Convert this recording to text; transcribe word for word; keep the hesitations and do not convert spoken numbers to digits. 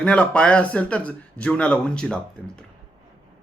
जगण्याला पाया असेल तर जीवनाला उंची लाभते मित्र.